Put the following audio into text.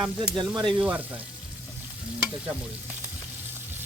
आमचा जन्म रविवारचा आहे, त्याच्यामुळे.